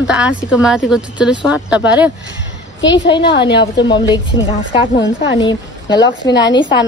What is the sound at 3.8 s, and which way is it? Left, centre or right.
Speech, centre.